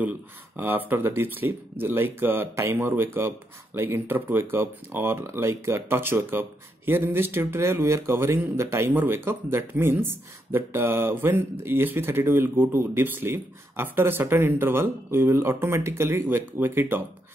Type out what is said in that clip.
After the deep sleep, like timer wake up, like interrupt wake up, or like touch wake up. Here in this tutorial we are covering the timer wake up. That means that when ESP32 will go to deep sleep, after a certain interval we will automatically wake it up.